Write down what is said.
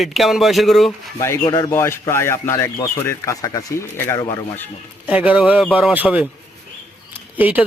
কেমন বয়সের গরু? বাইগোড়ার বয়স প্রায় আপনার 1 বছরের কাছাকাছি, 11-12 মাস মতো। 11-12 মাস হবে। এইটা।